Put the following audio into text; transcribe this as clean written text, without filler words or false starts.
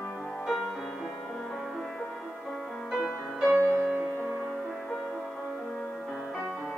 (no speech)